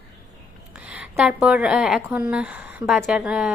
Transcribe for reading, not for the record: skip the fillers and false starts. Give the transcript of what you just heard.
তারপর এখন বাজার।